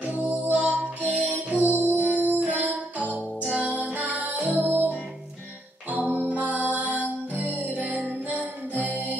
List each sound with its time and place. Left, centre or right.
0.0 s music: right
5.9 s music: right